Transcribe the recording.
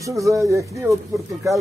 За яхни от портокали.